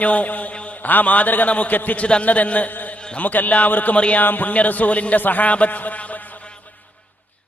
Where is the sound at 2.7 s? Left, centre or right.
Left.